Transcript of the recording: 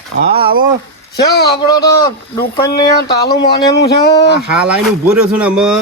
હા, આવો. છે આપણો તો દુકાનની આ તાલું માનેલું છે. હા, લાઈન ઉભો રહ્યો છું ને અમે.